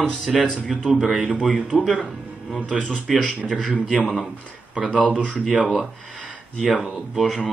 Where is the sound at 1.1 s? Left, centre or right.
Right.